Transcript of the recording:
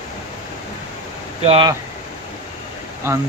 Da an